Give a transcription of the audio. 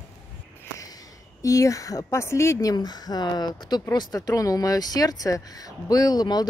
И последним, кто просто тронул мое сердце, был молодой